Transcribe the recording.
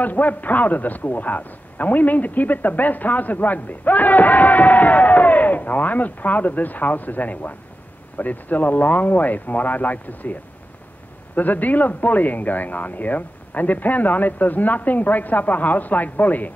We're proud of the schoolhouse, and we mean to keep it the best house at Rugby. Now, I'm as proud of this house as anyone, but it's still a long way from what I'd like to see it. There's a deal of bullying going on here, and depend on it, there's nothing breaks up a house like bullying.